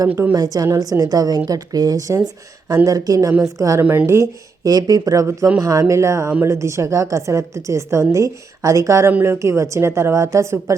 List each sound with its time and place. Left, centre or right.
0.3 s a woman's voice: right
3.8 s speech: right
4.6 s a woman's voice: right